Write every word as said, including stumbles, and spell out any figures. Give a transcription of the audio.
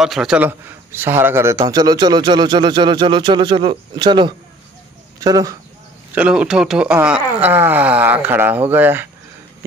और थोड़ा चलो सहारा कर देता हूँ। चलो चलो चलो चलो चलो चलो चलो चलो चलो चलो चलो, उठो उठो। आ, आ खड़ा हो गया।